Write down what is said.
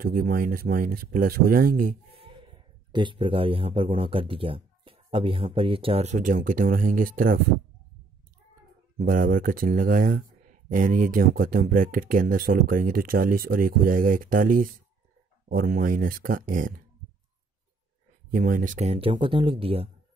चूँकि minus minus plus हो जाएंगे, तो इस प्रकार यहाँ पर गुणा कर दिया। अब यहाँ पर ये 400 ज्यों के त्यों रहेंगे इस तरफ, बराबर का चिन्ह लगाया, एन ये ज्यों का त्यों ब्रैकेट के अंदर सॉल्व करेंगे तो 40 और 1 हो जाएगा 41 और माइनस का एन, ये माइनस का एन ज्यों का त्यों लिख दिया।